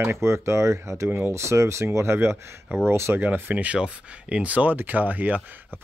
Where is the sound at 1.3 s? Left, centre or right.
Right.